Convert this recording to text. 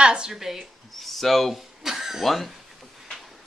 Masturbate. So, one.